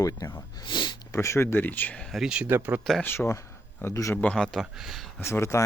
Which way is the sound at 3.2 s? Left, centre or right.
Left.